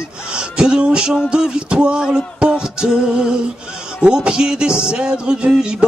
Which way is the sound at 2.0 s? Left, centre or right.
Centre.